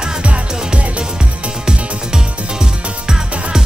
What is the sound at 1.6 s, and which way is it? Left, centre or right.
Music, right.